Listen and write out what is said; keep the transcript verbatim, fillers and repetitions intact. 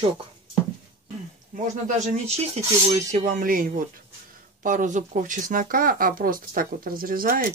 Можно даже не чистить его, если вам лень, вот пару зубков чеснока, а просто так вот разрезаете.